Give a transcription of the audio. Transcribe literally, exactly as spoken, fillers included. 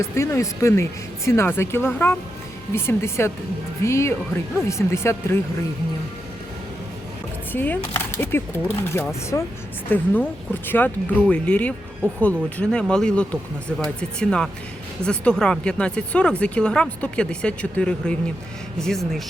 Частиною спини. Ціна за кілограм вісімдесят дві гривні, ну вісімдесят три гривні. Акції Епікур, м'ясо, стегно курчат бройлерів, охолоджене, малий лоток називається. Ціна за сто грам п'ятнадцять сорок, за кілограм сто п'ятдесят чотири гривні зі знижкою.